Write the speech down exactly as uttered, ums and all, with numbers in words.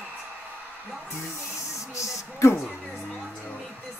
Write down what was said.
It always amazes me that goaltenders often make this.